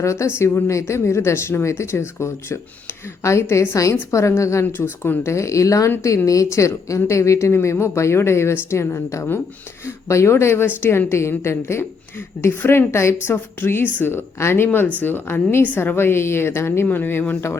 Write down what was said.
తర్వాత శివుడిని అయితే మీరు దర్శనం అయితే చేసుకోవచ్చు. అయితే సైన్స్ పరంగా కానీ చూసుకుంటే ఇలాంటి నేచర్ అంటే వీటిని మేము బయోడైవర్సిటీ అని అంటాము. బయోడైవర్సిటీ అంటే ఏంటంటే different types of trees, animals అన్నీ సర్వై అయ్యేదాన్ని మనం ఏమంటాం?